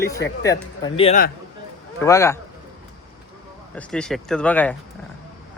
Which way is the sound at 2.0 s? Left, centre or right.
Centre.